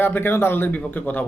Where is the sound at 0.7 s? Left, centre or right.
Left.